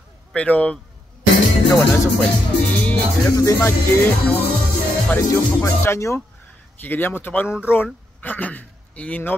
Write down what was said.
Pero bueno, eso fue. Y el otro tema que nos pareció un poco extraño, que queríamos tomar un ron y no.